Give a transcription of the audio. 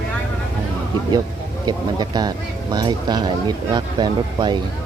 หยิบยกเก็บบรรยากาศมาให้สหายมิตรรักแฟนรถไฟ